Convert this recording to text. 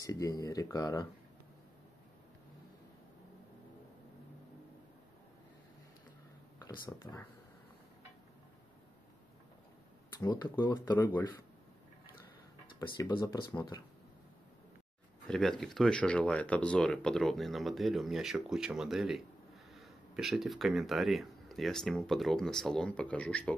Сиденье Рекаро. Красота. Вот такой вот второй гольф. Спасибо за просмотр. Ребятки, кто еще желает обзоры подробные на модели? У меня еще куча моделей. Пишите в комментарии. Я сниму подробно салон, покажу, что.